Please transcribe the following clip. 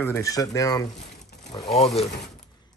They shut down like all the